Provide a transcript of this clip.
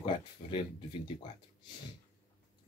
4 de fevereiro de 24.